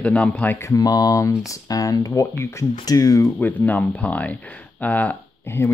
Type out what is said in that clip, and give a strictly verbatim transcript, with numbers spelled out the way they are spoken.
The NumPy commands and what you can do with NumPy. Uh, here we